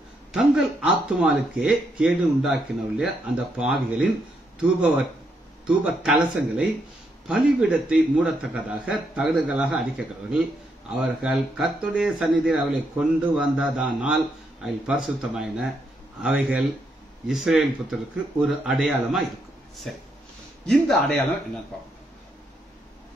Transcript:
தங்கள் ஆத்துமாவுக்கே கேடு உண்டாக்கினவர்களுடைய அந்த பாவிகளின் தூப கலசங்களை பலிபீடத்தை மூடத்தக்கதாக தகடுகளாக அடிக்கிறார்கள். அவர்கள் கர்த்தருடைய சந்நிதியில் அவர்களை கொண்டு வந்ததானால் அவை பரிசுத்தமாயின. அவைகள் இஸ்ரவேல் புத்திரருக்கு ஒரு அடையாளமா இருக்கும். சரி, இந்த அடையாளம் என்னன்னு பார்ப்போம்.